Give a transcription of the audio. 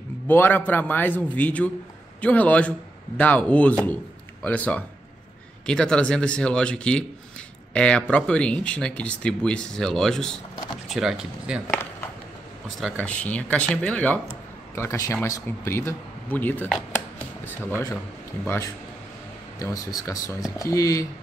Bora para mais um vídeo de um relógio da Oslo. Olha só, quem tá trazendo esse relógio aqui é a própria Oriente, né, que distribui esses relógios. Deixa eu tirar aqui de dentro, mostrar a caixinha. Caixinha é bem legal, aquela caixinha mais comprida, bonita. Esse relógio, ó, aqui embaixo tem umas especificações aqui.